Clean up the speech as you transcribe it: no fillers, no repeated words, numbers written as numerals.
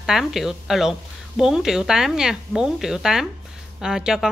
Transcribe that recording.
8 triệu, lộn, 4 triệu 8 nha, 4 triệu 8 cho con.